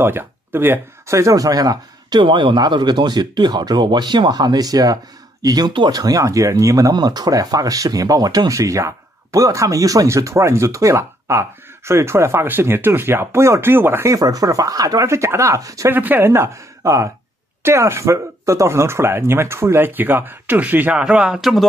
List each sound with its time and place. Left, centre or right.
0.0 s speech: right
1.1 s a man's voice: right
14.1 s speech: right
15.0 s speech: right
15.9 s speech: right
16.8 s speech: right
17.6 s speech: right
20.9 s speech: centre